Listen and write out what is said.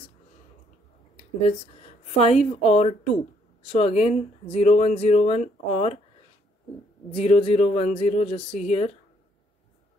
That's 5 or 2. So again 0 1 0 1 or 0 0 1 0. Just see here.